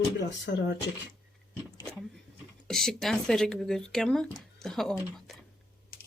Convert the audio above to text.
Biraz sararacak. Tamam. Işıktan sarı gibi gözüküyor ama daha olmadı.